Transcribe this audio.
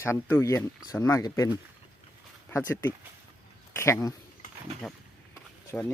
ชั้นตู้เย็นส่วนมากจะเป็น พลาสติก แข็ง นะครับ ส่วน